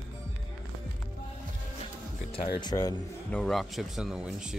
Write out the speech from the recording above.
Good tire tread. No rock chips on the windshield.